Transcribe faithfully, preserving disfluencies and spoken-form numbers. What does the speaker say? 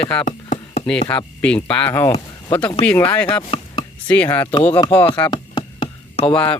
ครับ นี่ครับปิ้งปลาเฮาบ่ต้องปิ้งหลายครับสี่หาตัวก็พอครับ เพราะว่า